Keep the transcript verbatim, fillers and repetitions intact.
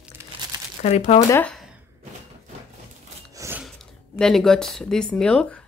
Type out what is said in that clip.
Curry powder. Then you got this milk.